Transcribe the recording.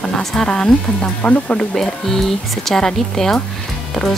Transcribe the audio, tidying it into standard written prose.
Penasaran tentang produk-produk BRI secara detail, terus